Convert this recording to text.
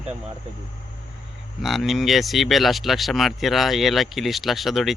ಮಾಡ್ತಾಯಿದ್ದೀವಿ. ನಾನು ನಿಮಗೆ ಸೀಬೆಲಿ ಅಷ್ಟು ಲಕ್ಷ ಮಾಡ್ತೀರಾ, ಏಲಕ್ಕಿಲಿ ಇಷ್ಟು ಲಕ್ಷ ದುಡಿ.